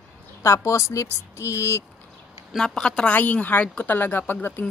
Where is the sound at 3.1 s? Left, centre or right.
Left.